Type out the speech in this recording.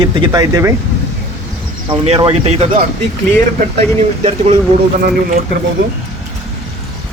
ತೆಗಿತಾ ಇದ್ದೇವೆ. ನಾವು ನೇರವಾಗಿ ತೆಗಿತದ್ದು ಅತಿ ಕ್ಲಿಯರ್ ಕಟ್ ಆಗಿ ನೀವು ವಿದ್ಯಾರ್ಥಿಗಳು ಓಡುವುದನ್ನು ನೀವು ನೋಡ್ತಿರ್ಬೋದು.